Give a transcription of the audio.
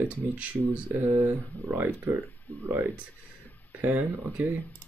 Let me choose a right pen. Okay.